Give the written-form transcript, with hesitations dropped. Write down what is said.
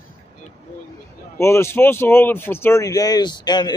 Well, they're supposed to hold it for 30 days, and